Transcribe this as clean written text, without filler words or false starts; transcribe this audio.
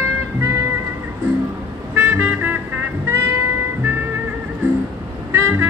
(no speech)